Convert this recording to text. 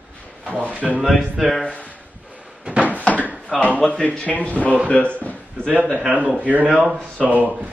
Locked in nice there. What they've changed about this is they have the handle here now, so